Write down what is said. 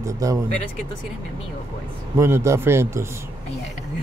Está bonita. Pero es que tú sí eres mi amigo, pues. Bueno, está fea entonces. Ay, ya, gracias.